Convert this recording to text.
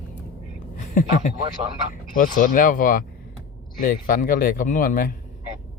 เนาะบ่สนเนาะ บ่สนแล้วพอ เลขฝันกับเลขคำนวณไหม